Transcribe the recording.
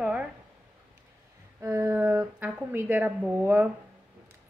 A comida era boa.